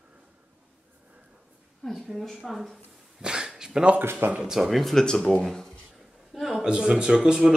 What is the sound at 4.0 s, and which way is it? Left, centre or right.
Speech, right.